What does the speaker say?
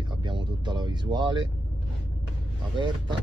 Abbiamo tutta la visuale aperta.